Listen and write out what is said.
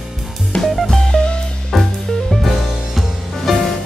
(no speech)